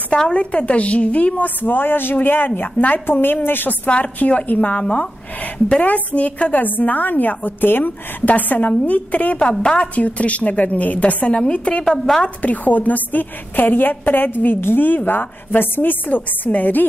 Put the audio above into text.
Predstavljajte, da živimo svoja življenja, najpomembnejšo stvar, ki jo imamo, brez nekega znanja o tem, da se nam ni treba bati jutrišnjega dne, da se nam ni treba bati prihodnosti, ker je predvidljiva v smislu smeri.